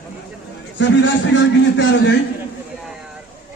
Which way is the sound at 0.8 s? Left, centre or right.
Left.